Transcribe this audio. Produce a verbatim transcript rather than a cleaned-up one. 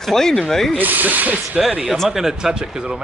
Clean to me. It's, it's dirty. I'm not going to touch it because it'll